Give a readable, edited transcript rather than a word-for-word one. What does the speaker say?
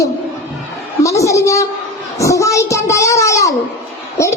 മനസ്സലിഞ്ഞ് സഹായിക്കാൻ തയ്യാറായാൽ.